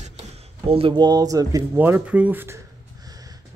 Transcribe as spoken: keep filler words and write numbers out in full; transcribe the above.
All the walls have been waterproofed.